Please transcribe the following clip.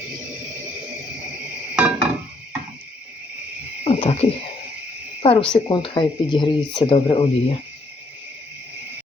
Отак. І пару секунд хай підігріється добре олія.